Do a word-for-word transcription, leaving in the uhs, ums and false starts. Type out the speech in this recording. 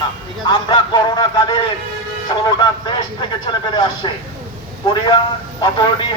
আমরা করোনা কালে ষোলোটা দেশ থেকে ছেলে পেলে আসছে। Korea authority.